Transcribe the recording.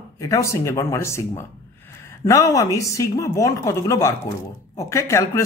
এটাও single bond মানে sigma. নাও আমি সিগমা বন্ড কতগুলো বার করব। ওকে, ক্যালকুলেশন।